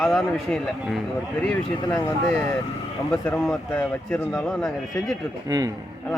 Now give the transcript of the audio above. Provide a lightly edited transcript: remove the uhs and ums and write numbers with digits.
சாதாரண விஷயம் இல்லை. இது ஒரு பெரிய விஷயத்தை நாங்கள் வந்து ரொம்ப சிரமத்தை வச்சுருந்தாலும் நாங்கள் இதை செஞ்சிட்ருக்கோம். அதனால்.